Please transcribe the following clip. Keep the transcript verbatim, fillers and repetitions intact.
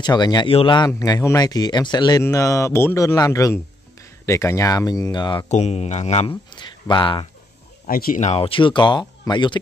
Chào cả nhà yêu lan, ngày hôm nay thì em sẽ lên bốn đơn lan rừng để cả nhà mình cùng ngắm, và anh chị nào chưa có mà yêu thích.